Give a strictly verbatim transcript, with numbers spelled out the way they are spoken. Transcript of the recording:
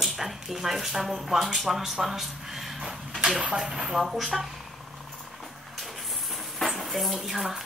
Tän hihnan jostain mun vanhasta, vanhasta, vanhasta kirpparilaukusta. Sitten mun ihana.